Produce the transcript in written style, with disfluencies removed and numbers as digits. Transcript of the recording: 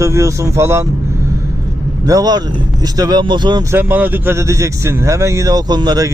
Sövüyorsun falan. Ne var işte ben motorum, sen bana dikkat edeceksin. Hemen yine o konulara.